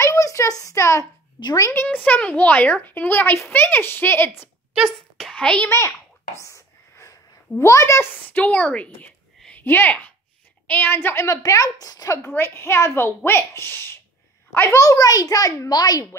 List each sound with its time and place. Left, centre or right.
0.0 s a sound: left
1.6 s a woman's voice: left
1.9 s a woman's voice: left
4.9 s a child's voice: centre
5.7 s a sound: left
8.3 s a woman's voice: centre; by 12.3 s left
12.3 s a woman's voice: left
14.8 s a child's voice: left